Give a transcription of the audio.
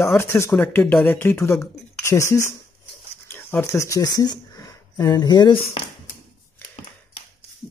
The earth is connected directly to the chassis, earth is chassis, and here is